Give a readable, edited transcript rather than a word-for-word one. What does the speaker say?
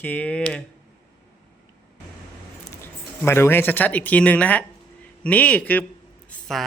มาดูให้ชัดๆอีกทีหนึ่งนะฮะ นี่คือ